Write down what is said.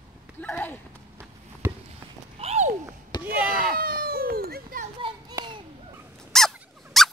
Chloe! Oh! Yeah! That went in!